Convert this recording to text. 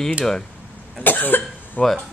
Are you doing? I just told you. What?